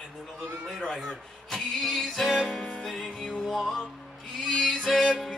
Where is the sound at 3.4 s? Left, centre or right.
Centre.